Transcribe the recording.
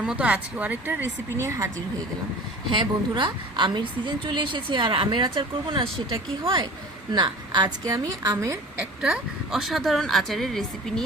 মতো আজকেও আরেকটা রেসিপি নিয়ে হাজির হয়ে গেলাম। হ্যাঁ বন্ধুরা, আমের সিজন চলে এসেছে, আর আমের আচার করব না সেটা কি হয় না। আজকে আমি আমের একটা অসাধারণ আচারের রেসিপি নিয়ে